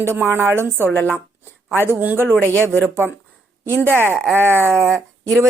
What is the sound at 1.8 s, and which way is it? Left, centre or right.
Speech, right.